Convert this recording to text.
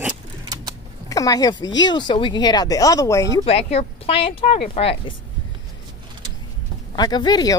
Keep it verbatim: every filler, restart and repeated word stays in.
Come out here for you so we can head out the other way. You back here playing target practice. Like a video.